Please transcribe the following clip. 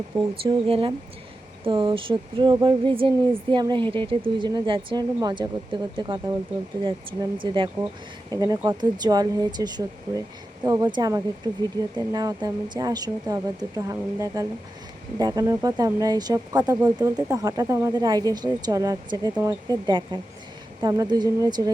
পৌঁছেও গেলাম। তো সোদপুরের ওভারব্রিজের নিচ দিয়ে আমরা হেঁটে হেঁটে দুইজনে যাচ্ছিলাম, একটু মজা করতে করতে কথা বলতে বলতে যাচ্ছিলাম যে দেখো এখানে কত জল হয়েছে সোদপুরে। তো ও বলছে আমাকে একটু ভিডিওতে নাও, তো আমি বলছি আসো। তো আবার দুটো হাঙর দেখালো। দেখানোর পর তো আমরা এইসব কথা বলতে বলতে তো হঠাৎ আমাদের আইডিয়া আসলো, চলো এক জায়গায় তোমাকে দেখাই। তো আমরা দুজন মিলে চলে।